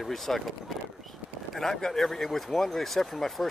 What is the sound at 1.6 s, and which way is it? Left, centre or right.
Speech, centre.